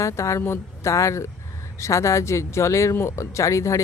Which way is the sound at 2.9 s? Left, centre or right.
Left.